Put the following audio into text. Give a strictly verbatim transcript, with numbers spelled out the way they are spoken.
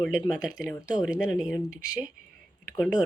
ಒಳ್ಳೇದು ಮಾತಾಡ್ತೇನೆ ಹೊರತು ಅವರಿಂದ ನಾನು ಏನು ನಿರೀಕ್ಷೆ ಇಟ್ಕೊಂಡು.